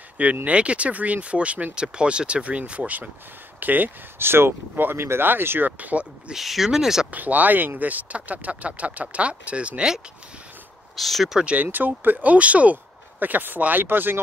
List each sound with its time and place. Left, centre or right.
0.5 s speech: right
3.5 s speech: right
4.2 s speech: right
5.8 s speech: right
6.3 s speech: centre
7.1 s speech: right
11.0 s speech: centre
11.6 s speech: right
13.2 s speech: right